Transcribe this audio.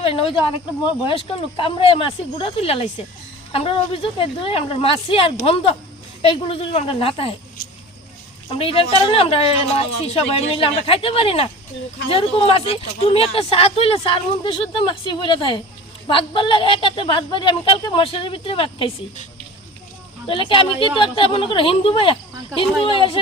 না, ওই যে আরেকটা বয়স্ক লোক কামড়ে মাছি গুঁড়া তুলে লাইছে। আমরা অভিযোগ এর দূরে আমরা মাছি আর গন্ধ এইগুলো যদি আমরা না থাকে, আমরা এটার কারণে আমরা না সবাই মিলে আমরা খাইতে পারি না। যেরকম মাছি তুমি একটা চা তুইলে চার মধ্যে শুদ্ধ মাছি হয়ে থাকে, ভাত বাড়লে এক হাতে ভাত বাড়ি। আমি কালকে মশারির ভিতরে ভাত খাইছি। তাহলে কি আমি কি তো একটা মনে করো হিন্দু ভাইয়া, হিন্দু ভাইয়া।